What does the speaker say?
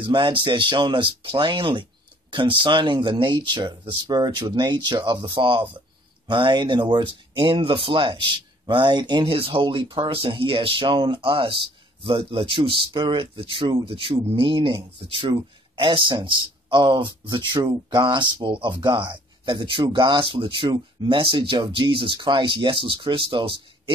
Majesty has shown us plainly concerning the nature, the spiritual nature of the Father, right? In other words, in the flesh, right? In his holy person, he has shown us the true spirit, the true meaning, the true essence of the true gospel of God. That the true gospel, the true message of Jesus Christ, Jesus Christos,